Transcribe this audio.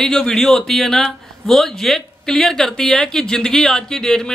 जो वीडियो होती है ना, वो ये क्लियर करती है कि जिंदगी आज की डेट में।